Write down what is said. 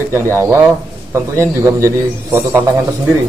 Yang di awal tentunya juga menjadi suatu tantangan tersendiri.